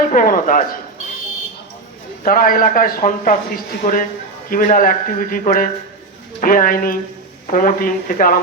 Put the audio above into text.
প্রবণতা আছে। তারা এলাকায় সন্ত্রাস সৃষ্টি করে, ক্রিমিনাল অ্যাক্টিভিটি করে, বেআইনি প্রমোটিং থেকে আরম্ভ।